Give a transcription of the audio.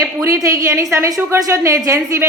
પૂરી થઈ ગઈ, એની સામે શું કરશો ને જેન્સીબેન?